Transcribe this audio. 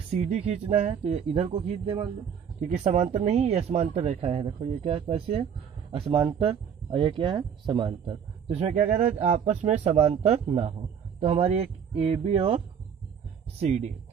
CD खींचना है तो ये इधर को खींच दे मान लो, क्योंकि समांतर नहीं, ये असमांतर रेखा है। देखो ये क्या है, कैसी है, असमांतर, और ये क्या है, समांतर। तो इसमें क्या कह रहा है, आपस में समांतर ना हो। तो हमारी एक AB और CD।